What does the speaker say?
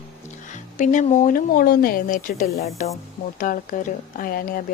പിന്നെ മോനും മോളും ഒന്നും എഴുന്നേറ്റിട്ടില്ല കേട്ടോ. മൂത്ത ആൾക്കാർ അയാനി അബി.